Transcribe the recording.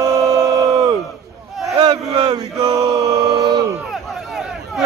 Everywhere we go.